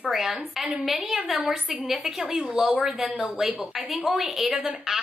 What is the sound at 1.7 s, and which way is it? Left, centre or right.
A woman's voice, centre.